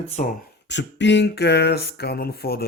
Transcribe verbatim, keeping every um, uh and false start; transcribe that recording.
Co? Przypinkę z Cannon Fodder.